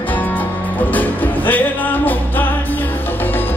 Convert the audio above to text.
Por detrás de la montaña.